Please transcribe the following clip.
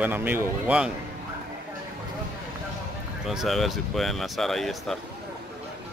Buen amigo Juan. Entonces a ver si pueden enlazar, ahí está.